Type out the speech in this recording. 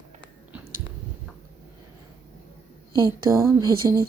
এই তো ভেজে।